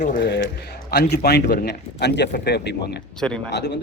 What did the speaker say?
ஒரு 5 பாயிண்ட் வருங்க. 5 FFA அப்படிம்பாங்க. சரிங்கண்ணா. அது வந்து.